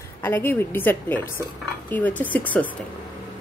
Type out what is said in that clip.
అలాగే ఇవి desert plates, ఇవి వచ్చి 6 వస్తాయి.